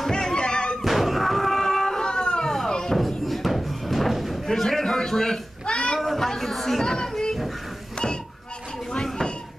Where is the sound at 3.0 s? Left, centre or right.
Centre.